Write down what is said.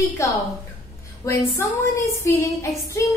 Freak out. When someone is feeling extremely